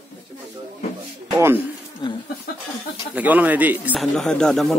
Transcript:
On. Lagi on mana di? Hello, da damon.